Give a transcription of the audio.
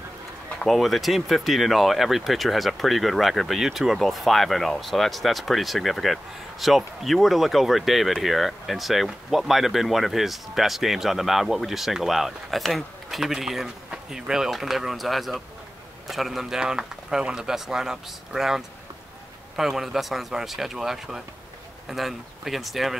Well, with a team 15-0, every pitcher has a pretty good record, but you two are both 5-0, so that's pretty significant. So if you were to look over at David here and say what might have been one of his best games on the mound, what would you single out? I think Peabody game, he really opened everyone's eyes up, shutting them down. Probably one of the best lineups around. Probably one of the best lineups on our schedule, actually. And then against Danvers,